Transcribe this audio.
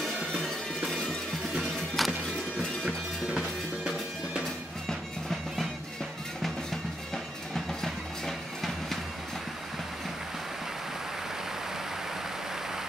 (no speech)